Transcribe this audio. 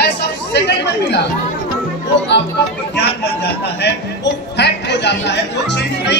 सब सेकंड में मिला, वो आपका विज्ञान बन जाता है, वो फैक्ट हो जाता है, वो चेंज नहीं।